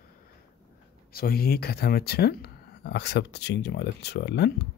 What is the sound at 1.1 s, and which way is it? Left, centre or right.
Speech, left.